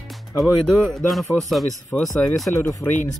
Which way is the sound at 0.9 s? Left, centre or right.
Centre.